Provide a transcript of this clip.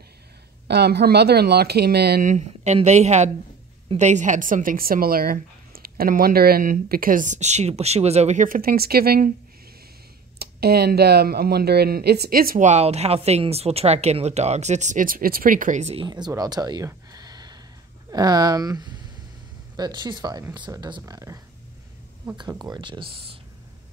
Her mother-in-law came in and they had something similar. And I'm wondering, because she was over here for Thanksgiving, and I'm wondering, it's wild how things will track in with dogs. It's pretty crazy, is what I'll tell you. But she's fine, so it doesn't matter. Look how gorgeous.